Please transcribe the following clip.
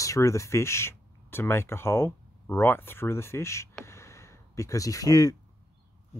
Through the fish to make a hole right through the fish, because if you